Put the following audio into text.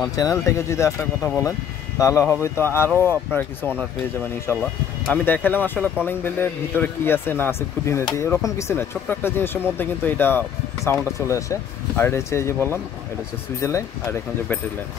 আমার চ্যানেল থেকে যদি আসার কথা বলেন তাহলে হবে তো আরও আপনারা কিছু অনার পেয়ে যাবেন ইনশাল্লাহ। আমি দেখালাম আসলে কলিং বেলের ভিতরে কি আছে না আছে খুঁটিনাটি, এরকম কিছু না, ছোট্ট একটা জিনিসের মধ্যে কিন্তু এটা সাউন্ডটা চলে আসে। আর এটা হচ্ছে এই যে বললাম, এটা হচ্ছে সুইচের লাইন, আর এখানে যে ব্যাটারি লাইন।